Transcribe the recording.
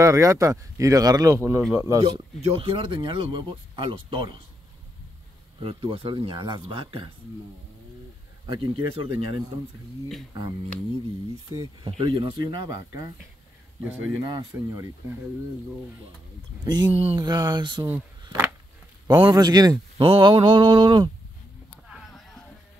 La riata y le agarré las. Yo quiero ordeñar los huevos a los toros. Pero tú vas a ordeñar a las vacas. No. ¿A quién quieres ordeñar entonces? A mí, dice. Pero yo no soy una vaca. Yo soy una señorita. Ingazo. Vámonos, Francisquini. No, vámonos, no, no, no, no.